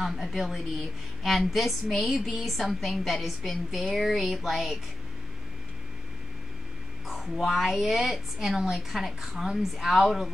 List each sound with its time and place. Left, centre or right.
0.0 s a woman's voice: centre
7.1 s a woman's voice: centre